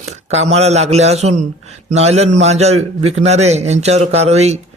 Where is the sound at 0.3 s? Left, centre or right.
Right.